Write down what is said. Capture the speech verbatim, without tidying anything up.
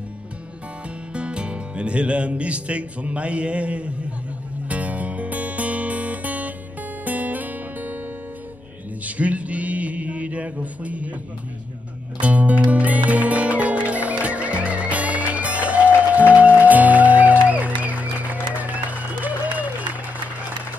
Men hellere en mistænkt for mig, ja, end en skyldig, der går fri.